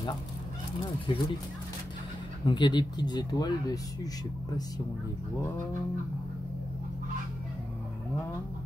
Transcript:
Là, ah, c'est joli. Donc il y a des petites étoiles dessus, je sais pas si on les voit. Voilà.